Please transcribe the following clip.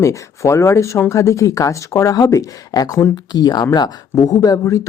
ফলোয়ারের সংখ্যা দেখেই কাজ করা হবে? এখন কি আমরা বহু ব্যবহৃত।